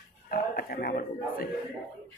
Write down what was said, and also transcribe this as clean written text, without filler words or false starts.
আচ্ছা, আমি আবার বলতেছি।